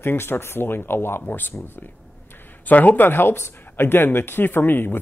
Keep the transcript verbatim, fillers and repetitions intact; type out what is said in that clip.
Things start flowing a lot more smoothly. So I hope that helps. Again, the key for me with